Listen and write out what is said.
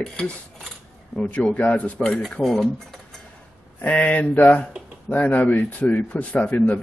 Protectors, or jaw guards I suppose you call them, and they enable you to put stuff in the